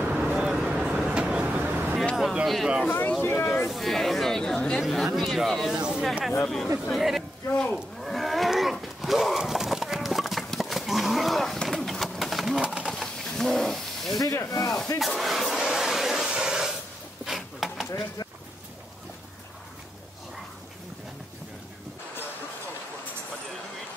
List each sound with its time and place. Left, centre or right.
0.0 s vehicle: centre
2.4 s speech: centre
3.1 s speech: left
3.6 s speech: centre
5.7 s speech: centre
6.4 s speech: centre
7.5 s livestock: centre
12.8 s a sound: centre
14.2 s speech: left
15.0 s a sound: centre